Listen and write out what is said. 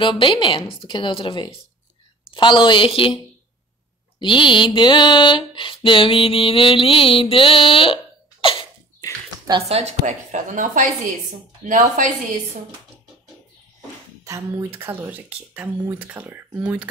Bem menos do que da outra vez. Falou oi aqui. Lindo! Meu menino lindo! Tá só de cueca e fralda. Não faz isso. Não faz isso. Tá muito calor aqui. Tá muito calor. Muito.